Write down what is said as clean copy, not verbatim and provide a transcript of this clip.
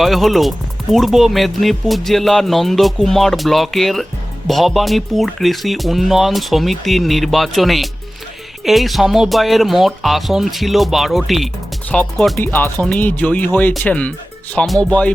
জয় হল পূর্ব মেদিনীপুর জেলার নন্দকুমার ব্লকের ভবানীপুর কৃষি উন্নয়ন সমিতির নির্বাচনে। এই সমবায়ের মোট আসন ছিল 12টি। সবকটি আসনেই জয়ী হয়েছেন সমবায়।